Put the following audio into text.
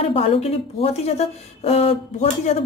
बालों के लिए बहुत ही ज़्यादा।